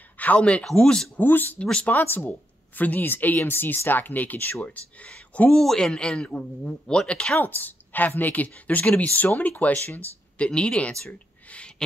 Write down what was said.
How many? Who's responsible for these AMC stock naked shorts? Who and what accounts have naked? There's going to be so many questions that need answered.